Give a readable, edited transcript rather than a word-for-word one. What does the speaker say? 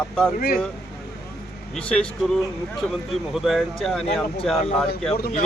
मातांचं, विशेष करून मुख्यमंत्री महोदयांच्या आणि आमच्या लाडक्या भगिनी.